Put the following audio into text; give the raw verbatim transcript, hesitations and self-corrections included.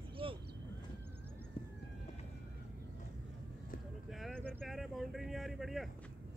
चलो प्यारा है सर, प्यारा है, बाउंड्री नहीं आ रही, बढ़िया।